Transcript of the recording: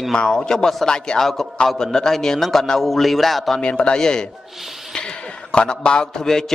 មកចុះបើស្ដេចគេឲ្យពិនិត្យហើយនាងហ្នឹងក៏នៅលីវដែរអត់ទាន់មានប្តីទេគ្រាន់តែបើកទ្វារ។